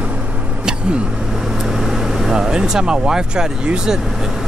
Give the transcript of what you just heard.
Anytime my wife tried to use it,